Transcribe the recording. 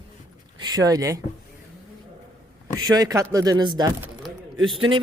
Şöyle. Şöyle katladığınızda üstüne.